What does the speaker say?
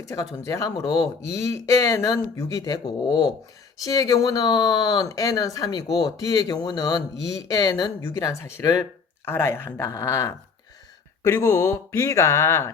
색채가 존재하므로 2n은 6이 되고 C의 경우는 n은 3이고 D의 경우는 2n은 6이라는 사실을 알아야 한다. 그리고 B가